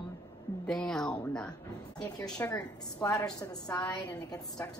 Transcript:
Down. If your sugar splatters to the side and it gets stuck to